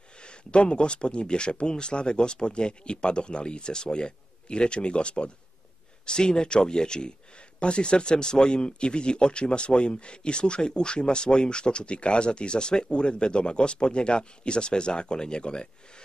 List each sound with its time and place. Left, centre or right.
0.2 s speech: left